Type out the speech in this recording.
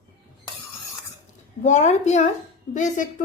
বড়ার পেঁয়াজ বেশ একটু।